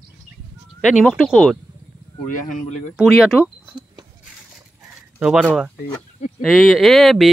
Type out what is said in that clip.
এই নিমখটো ক'ত? পুৰিয়া হেন বুলি কয়। পুৰিয়াটো ৰ'বা ৰ'বা, এই।